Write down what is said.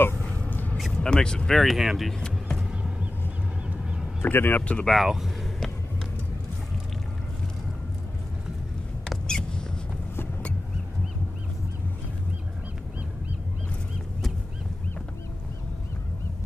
That makes it very handy for getting up to the bow.